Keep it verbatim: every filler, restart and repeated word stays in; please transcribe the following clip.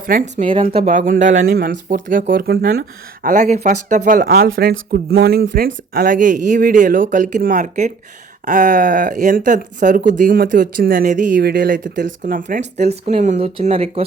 Friends, మీరంతా బాగుండాలని మనస్ఫూర్తిగా కోరుకుంటున్నాను. అలాగే first of all all friends, good morning friends. అలాగే ఈ వీడియోలో కలికిరి మార్కెట్ ఆ, ఎంత సరుకు దిగుమతి వచ్చింది అనేది ఈ వీడియోలో అయితే తెలుసుకున్నాం ఫ్రెండ్స్. తెలుసుకునే ముందు చిన్న రిక్వెస్ట్.